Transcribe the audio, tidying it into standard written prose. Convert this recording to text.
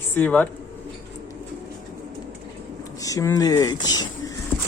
Eksiği var. Şimdi.